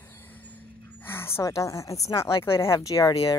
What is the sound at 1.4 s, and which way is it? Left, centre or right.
A woman's voice, left.